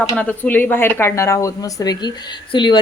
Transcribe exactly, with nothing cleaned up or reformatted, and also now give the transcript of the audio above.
आपण आता चुलही बाहेर काढणार आहोत मस्तपैकी चुलीवर.